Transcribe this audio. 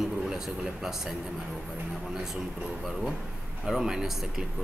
Kuribole ase koile plus sign te maribo pare, ena kurina zoom kuribo paribo, aro minus te click.